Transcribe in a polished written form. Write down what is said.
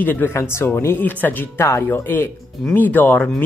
Le due canzoni, Il Sagittario e Mi Dormi.